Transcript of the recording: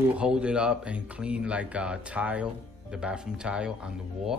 Hold it up and clean like a tile, the bathroom tile on the wall.